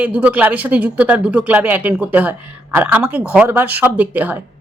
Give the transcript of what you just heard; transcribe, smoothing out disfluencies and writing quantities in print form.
দুটো ক্লাবের সাথে যুক্ত, তার দুটো ক্লাবে অ্যাটেন্ড করতে হয়, আর আমাকে ঘর বার সব দেখতে হয়।